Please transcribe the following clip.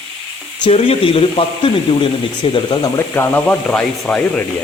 ചെറിയ തീയിലൊരു 10 മിനിറ്റ് കൂടി ഒന്ന് മിക്സ് ചെയ്തെടുത്താൽ നമ്മുടെ കണവ ഡ്രൈ ഫ്രൈ റെഡിയായി.